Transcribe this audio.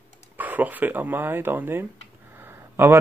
profit I made on them. I've had